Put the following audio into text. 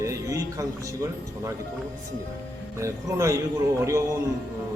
유익한 소식을 전하기도 했습니다. 네, 코로나19로 어려운